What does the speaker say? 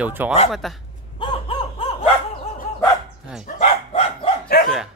Nhiều chó quá ta. Này. Chòe.